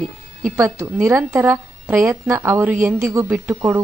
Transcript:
20. ನಿರಂತರ ಪ್ರಯತ್ನ. ಅವರು ಎಂದಿಗೂ ಬಿಟ್ಟುಕೊಡುವುದಿಲ್ಲ.